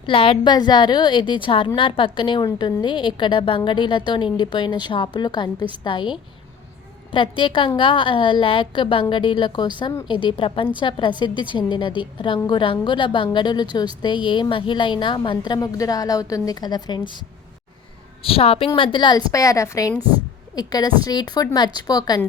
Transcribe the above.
Lord బజారు ఇది చార్మినార్ పక్కనే ఉంటుంది. ఇక్కడ బంగడీలతో నిండిపోయిన షాపులు కనిపిస్తాయి. ప్రత్యేకంగా ల్యాక్ బంగడీల కోసం ఇది ప్రపంచ ప్రసిద్ధి చెందినది. రంగురంగుల బంగడులు చూస్తే ఏ మహిళ అయినా మంత్రముగ్ధురాలవుతుంది కదా ఫ్రెండ్స్. షాపింగ్ మధ్యలో అలసిపోయారా ఫ్రెండ్స్? ఇక్కడ స్ట్రీట్ ఫుడ్ మర్చిపోకండి.